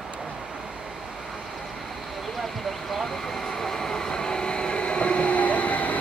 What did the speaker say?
(no speech)